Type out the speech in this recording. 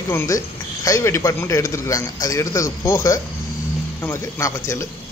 வந்து highway department எடுத்துருக்குறாங்க. அது எடுத்தது போக நமக்கு 47.